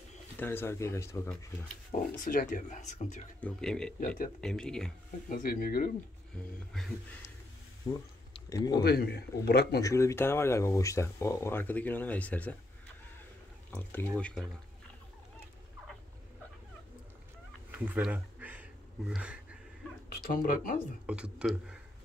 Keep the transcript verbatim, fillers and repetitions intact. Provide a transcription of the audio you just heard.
Bir tanesi arkaya kaçtı bakalım şurada. O sıcak yerde. Sıkıntı yok. Yok em, Yat yat. Emecek ya. Bak nasıl emiyor görüyor musun? Bu emiyor mu? O da emiyor. O bırakmadı. Şurada bir tane var galiba boşta. O, o arkadakini ona ver istersen. Alttaki boş galiba. Bu fena. Tutan bırakmaz da. O tuttu.